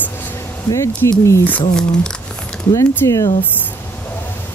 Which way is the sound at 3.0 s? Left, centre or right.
Left.